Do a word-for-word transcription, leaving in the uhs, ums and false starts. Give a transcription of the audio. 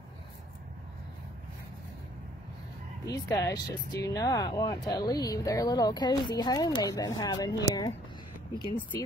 These guys just do not want to leave their little cozy home they've been having here. You can see